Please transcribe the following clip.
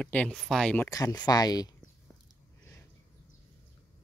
มดแดงไฟ มดคันไฟ